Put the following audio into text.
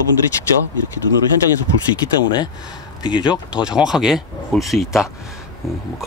여러분들이 직접 이렇게 눈으로 현장에서 볼 수 있기 때문에 비교적 더 정확하게 볼 수 있다. 뭐.